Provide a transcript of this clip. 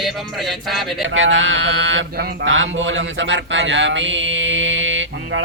దీపం ప్రయచ్ఛామి. తాంబూలం సమర్పయామి. మంగళ.